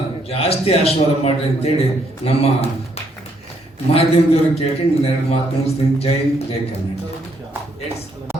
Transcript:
ಜಾಸ್ತಿ ಆಶೀರ್ವಾದ ಮಾಡ್ರಿ ಅಂತೇಳಿ ನಮ್ಮ ಮಾಧ್ಯಮದವ್ರಿಗೆ ಕೇಳ್ಕೊಂಡು ನನ್ನ ಎರಡು ಮಾತು ಮುಗಿಸ್ತೀನಿ. ಜೈ ಹಿಂದ್, ಜೈ ಕರ್ನಾಟಕ.